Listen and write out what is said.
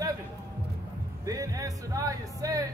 7. Then answered I and said,